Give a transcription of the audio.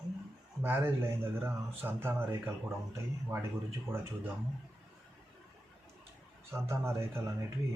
Marriage line దగ్గర సంతాన రేఖలు కూడా ఉంటాయి, వాటి గురించి కూడా చూద్దాము. సంతాన రేఖలు అనేటివి.